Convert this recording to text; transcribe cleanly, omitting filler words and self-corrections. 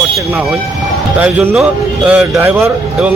Overtake না হয়, তাই জন্য ড্রাইভার এবং।